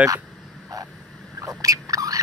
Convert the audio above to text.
Leuk.